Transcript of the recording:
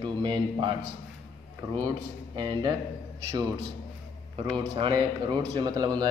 Two main parts, roots and shoots. Roots, هاڻي roots جو مطلب هوندو.